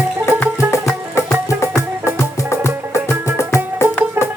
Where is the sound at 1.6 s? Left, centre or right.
Left.